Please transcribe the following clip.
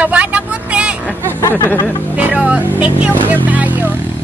Wala puti. Pero thank you kayo.